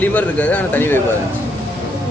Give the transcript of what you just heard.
மாதிரி இருக்காது, ஆனால் தனி வைப்பாக இருந்துச்சு.